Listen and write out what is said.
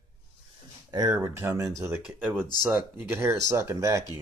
Air would come into the, it would suck, you could hear it sucking vacuum.